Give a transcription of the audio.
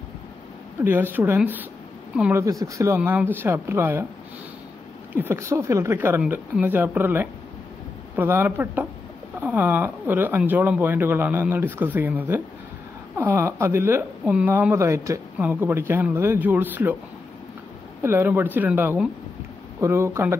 Dear students, നമ്മൾ ഫിസിക്സിലെ ഒന്നാമത്തെ ചാപ്റ്ററായ effects of electric current എന്ന ചാപ്റ്ററിലെ പ്രധാനപ്പെട്ട ഒരു അഞ്ചോളം പോയിന്റുകളാണ് ഇന്ന് ഡിസ്കസ് ചെയ്യുന്നത്. അതിൽ ഒന്നാമതായിട്ട് നമുക്ക് പഠിക്കാനുള്ളത് ജൂൾസ് ലോ. എല്ലാവരും പഠിച്ചിട്ടുണ്ടാകും. ഒരു